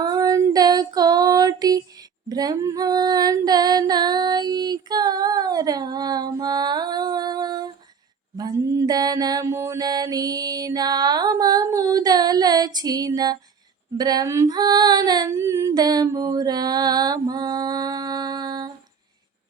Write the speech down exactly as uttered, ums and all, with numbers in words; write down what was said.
అఖిలాండకోటి బ్రహ్మాండ నాయికా రామా, వందనమున నీ నామము దలచిన బ్రహ్మానందము రామా.